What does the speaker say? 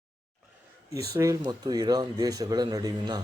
Israel ಮತ್ತು Iran ದೇಶಗಳ ನಡುವಿನ.